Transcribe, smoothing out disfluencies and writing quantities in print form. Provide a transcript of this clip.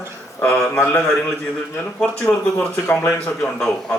നല്ല കാര്യങ്ങൾ ചെയ്തു കഴിഞ്ഞാലും കുറച്ച് പേർക്ക് കുറച്ച് കംപ്ലൈൻസ് ഒക്കെ ഉണ്ടാവും.